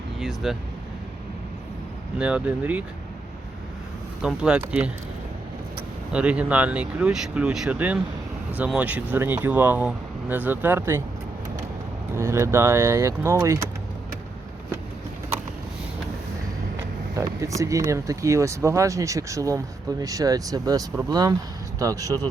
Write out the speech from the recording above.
Їздить не один рік. В комплекті оригінальний ключ, ключ один. Замочок, зверніть увагу, не затертий. Виглядає як новий. Так, під сидінням такий ось багажничок, шолом поміщається без проблем. Так, що тут?